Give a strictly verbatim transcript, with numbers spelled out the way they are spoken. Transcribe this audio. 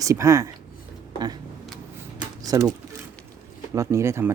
สิบห้า อ่ะ สรุป ล็อตนี้ได้ธรรม